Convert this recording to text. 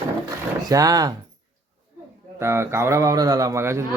शा कावरा बावरा झाला मगाशीच.